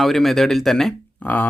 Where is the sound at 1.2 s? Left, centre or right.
Left.